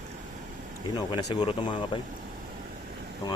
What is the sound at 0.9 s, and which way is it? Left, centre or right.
Speech, centre.